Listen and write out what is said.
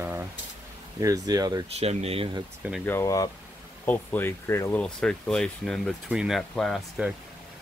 Here's the other chimney that's gonna go up. Hopefully create a little circulation in between that plastic.